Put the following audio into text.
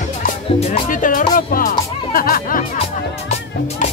¡Que le quite la ropa!